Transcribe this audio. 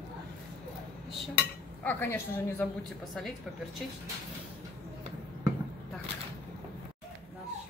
Еще. А, конечно же, не забудьте посолить, поперчить. Так. Наш